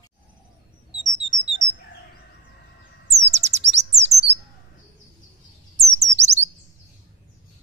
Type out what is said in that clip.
(no speech)